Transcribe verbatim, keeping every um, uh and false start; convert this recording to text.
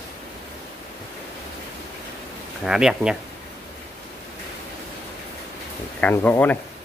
Khá đẹp nha. Cán gỗ này.